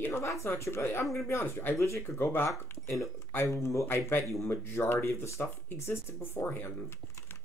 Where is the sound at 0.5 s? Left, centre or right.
Left.